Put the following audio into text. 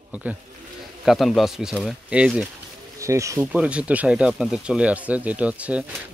ওকে, কাতান blouse piece হবে। এই যে সেই সুপরিচিত শাড়িটা আপনাদের চলে আসছে, যেটা হচ্ছে